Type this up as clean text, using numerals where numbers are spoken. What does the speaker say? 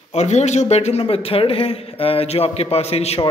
और व्यूअर्स, जो bedroom number third है जो आपके पास इन शॉर्ट।